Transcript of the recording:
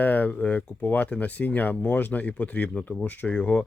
Купувати насіння можна і потрібно, тому що його